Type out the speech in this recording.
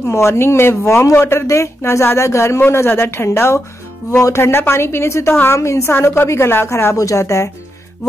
Morning में warm water दे, ना ज़्यादा गर्म हो ना ज़्यादा ठंडा हो। वो ठंडा पानी पीने से तो हम इंसानों का भी गला खराब हो जाता है।